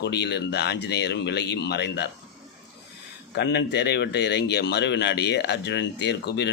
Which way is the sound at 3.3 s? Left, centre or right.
Left.